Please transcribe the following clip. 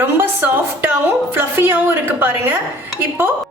ரொம்ப சாஃப்டாகவும் ஃப்ளஃபியாகவும் இருக்கு பாருங்க. இப்போ.